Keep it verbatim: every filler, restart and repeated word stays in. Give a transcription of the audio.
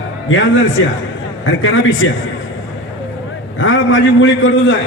घ्या जरश्या आणि करा बिश्या. हा, माझी मुळी कडूच आहे.